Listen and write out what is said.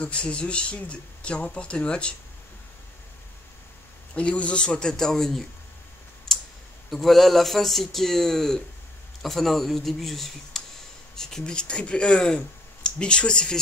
Donc c'est The Shield qui a remporté le match. Et les Usos sont intervenus. Donc voilà, la fin c'est que, enfin non, le début je suis. C'est que Big Show s'est fait.